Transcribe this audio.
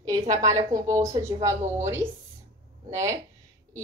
Ele trabalha com bolsa de valores, né?